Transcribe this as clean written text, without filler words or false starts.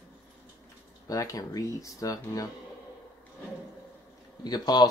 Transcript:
But I can read stuff, you know. You can pause.